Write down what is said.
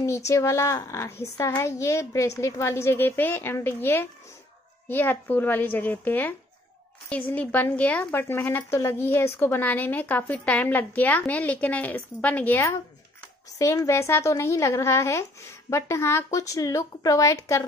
नीचे वाला हिस्सा है ये ब्रेसलेट वाली जगह पे एंड ये हथफूल वाली जगह पे है। इजीली बन गया, बट मेहनत तो लगी है इसको बनाने में, काफ़ी टाइम लग गया मैं, लेकिन बन गया। सेम वैसा तो नहीं लग रहा है, बट हाँ कुछ लुक प्रोवाइड कर।